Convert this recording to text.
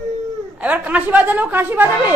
এবার কাশি বাজালো, কাশি বাজাবে।